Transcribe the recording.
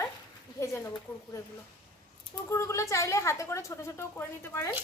ভেজে নেবো কুরকুরেগুলো। কুরকুরেগুলো চাইলে হাতে করে ছোটো ছোটো করে নিতে পারেন।